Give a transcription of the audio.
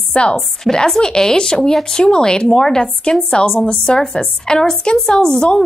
Cells. But as we age, we accumulate more dead skin cells on the surface, and our skin cells don't